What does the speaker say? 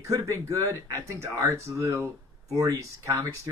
It could have been good. I think the art's a little 40s comic strip.